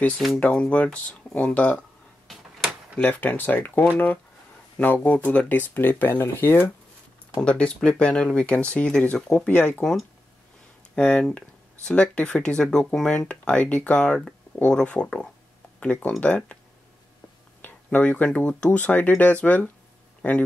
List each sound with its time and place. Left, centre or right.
0.4 s speech: centre
3.0 s speech: left
7.4 s speech: centre
9.5 s speech: left
11.0 s speech: centre
17.6 s speech: left
20.2 s a sound: centre